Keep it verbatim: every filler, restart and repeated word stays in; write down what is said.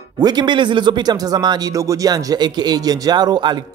Wiki mbili zilizopita, mtazamaji, Dogo Janja aka Janjaro.